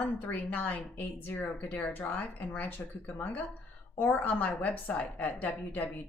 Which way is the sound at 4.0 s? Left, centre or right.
Left.